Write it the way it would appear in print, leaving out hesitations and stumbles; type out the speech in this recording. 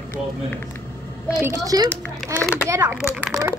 12 minutes. Pikachu, and get out, Bulbasaur.